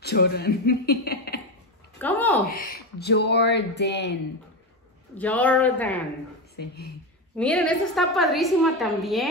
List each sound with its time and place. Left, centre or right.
0.0 s speech: left
2.0 s a woman's voice: centre
2.5 s speech: left
5.1 s a woman's voice: centre
6.6 s speech: left
7.3 s a woman's voice: centre